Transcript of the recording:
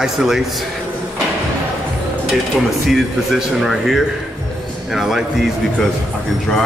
Isolates it from a seated position right here. And I like these because I can drive.